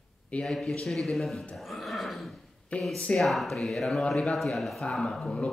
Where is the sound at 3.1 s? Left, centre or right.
Centre.